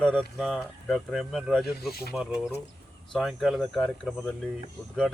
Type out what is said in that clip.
ರತ್ನ doctor MN Rajendra Kumar ರವರು ಸಾಯಂಕಾಲದ ಕಾರ್ಯಕ್ರಮದಲ್ಲಿ ಉದ್ಘಾಟನೆ.